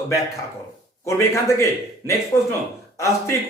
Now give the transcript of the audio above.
ব্যাখ্যা করো, করবে এখান থেকে। নেক্সট প্রশ্ন, আস্তিক।